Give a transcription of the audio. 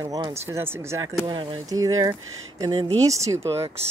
Wands, because that's exactly what I want to do there. And then these two books.